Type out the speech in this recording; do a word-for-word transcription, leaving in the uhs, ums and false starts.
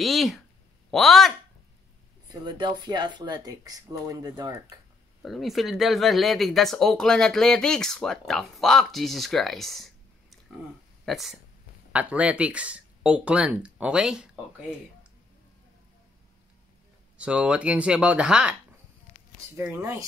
E? What? Philadelphia Athletics, glow in the dark. What do you mean Philadelphia Athletics? That's Oakland Athletics. What the fuck, Jesus Christ. Mm. That's Athletics Oakland, okay? Okay. So, what can you say about the hat? It's very nice.